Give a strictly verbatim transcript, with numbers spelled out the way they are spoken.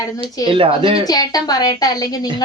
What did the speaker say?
ഇല്ല, അത് ചേട്ടൻ പറയട്ടെ, അല്ലെങ്കിൽ നിങ്ങൾ.